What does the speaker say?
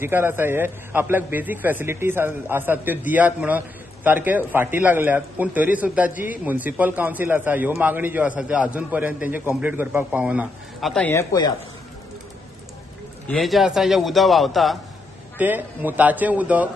अधिकार आसा हे आपल्याक बेजीक फॅसिलिटीज आसात त्यो दियात म्हणून सारके फाटी लागल्यात. पूण तरी सुद्दां जी म्युनिसिपल कावन्सील आसा ह्यो मागणी ज्यो आसा त्यो अजून पर्यंत तेंचे कंप्लीट करपाक पावना. आतां हें पळयात, हें जें आसा जें उदक व्हांवता तें मुताचें उदक.